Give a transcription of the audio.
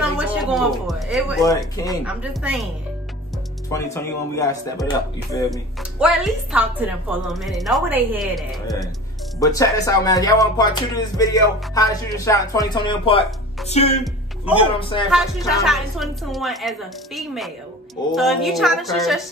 On what you're going for. But King, I'm just saying. 2021, we gotta step it up. You feel me? Or at least talk to them for a little minute. Know where they head at. Yeah. But check this out, man. Y'all want part 2 to this video? How to shoot your shot in 2021 part 2. You know what I'm saying? How to shoot your shot in 2021 as a female. Oh, so if you trying to shoot your